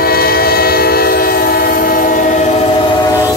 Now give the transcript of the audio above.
(no speech)